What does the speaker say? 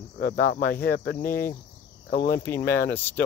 About my hip and knee, a limping man is still